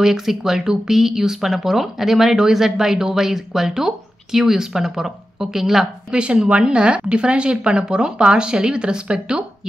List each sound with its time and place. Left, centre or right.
0.0 s speech: centre
6.1 s speech: centre